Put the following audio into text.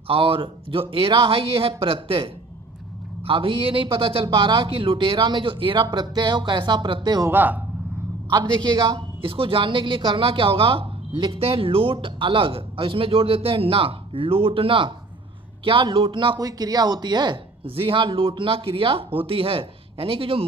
और जो एरा है ये है प्रत्यय। अभी ये नहीं पता चल पा रहा कि लुटेरा में जो एरा प्रत्यय है वो कैसा प्रत्यय होगा। अब देखिएगा, इसको जानने के लिए करना क्या होगा, लिखते हैं लूट अलग और इसमें जोड़ देते हैं ना, लूटना। क्या लूटना कोई क्रिया होती है? जी हाँ, लूटना क्रिया होती है। यानी कि जो